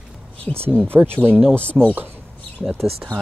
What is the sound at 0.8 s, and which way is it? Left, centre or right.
Speech, right.